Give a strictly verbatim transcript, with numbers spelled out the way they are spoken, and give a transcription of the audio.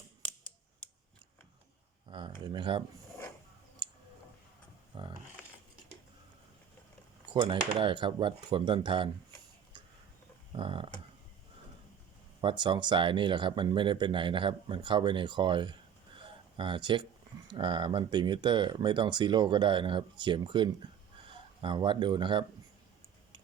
เห็นไหมครับ ขั้วไหนก็ได้ครับ วัดความต้านทาน วัดสองสายนี่แหละครับ มันไม่ได้ไปไหนนะครับ มันเข้าไปในคอย เช็ค มัลติมิเตอร์ไม่ต้อง zero ก็ได้นะครับ เข็มขึ้น วัดดูนะครับ